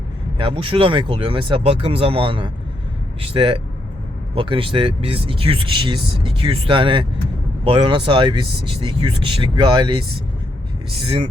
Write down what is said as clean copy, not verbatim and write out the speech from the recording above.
Yani bu şu demek oluyor. Mesela bakım zamanı. İşte bakın işte biz 200 kişiyiz. 200 tane bayona sahibiz. İşte 200 kişilik bir aileyiz. Sizin